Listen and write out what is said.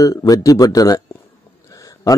வெற்றி பெற்றன.